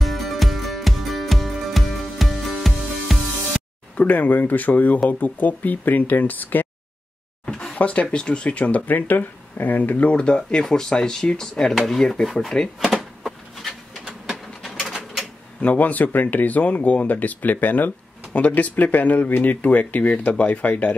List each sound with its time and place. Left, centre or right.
0.0 s music: centre
3.9 s speech: left
7.4 s a sound: centre
7.7 s speech: left
10.1 s speech: centre
12.8 s a sound: centre
14.6 s mechanisms: centre
15.6 s speech: left